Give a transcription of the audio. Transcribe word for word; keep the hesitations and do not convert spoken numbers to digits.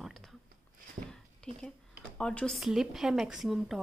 था, ठीक है। और जो स्लिप है मैक्सिमम टॉर्क।